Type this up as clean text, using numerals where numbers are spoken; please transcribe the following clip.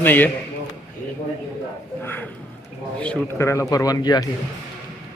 नाही आहे, शूट करायला परवानगी आहे.